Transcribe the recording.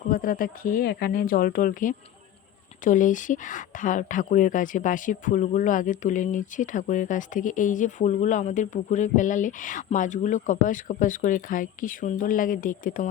পাতলাটা খেয়ে এখানে জল টল খেয়ে চলে এসেছি ঠাকুরের কাছে। বাসি ফুলগুলো আগে তুলে নিচ্ছি ঠাকুরের কাছ থেকে। এই যে ফুলগুলো আমাদের পুকুরে ফেলালে মাছগুলো কপাস কপাস করে খায়, কি সুন্দর লাগে দেখতে। তোমার।